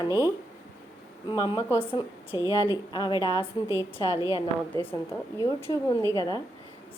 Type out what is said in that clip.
కానీ మా అమ్మ కోసం చెయ్యాలి, ఆవిడ ఆశను తీర్చాలి అన్న ఉద్దేశంతో యూట్యూబ్ ఉంది కదా.